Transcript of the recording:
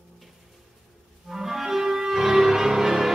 (no speech)